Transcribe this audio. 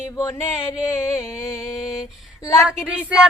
জীবনে রে। লাকড়ি।